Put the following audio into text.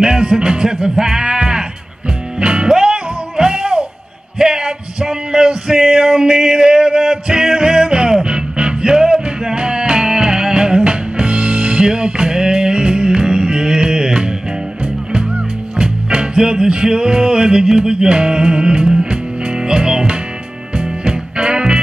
Medicine to testify. Whoa, whoa, have some mercy on me that I tears in your desire. Guilty, yeah. Just as sure as you begun. Uh-oh.